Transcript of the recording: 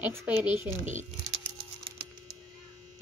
Expiration date.